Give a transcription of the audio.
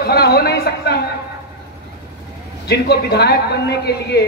खड़ा हो नहीं सकता है। जिनको विधायक बनने के लिए।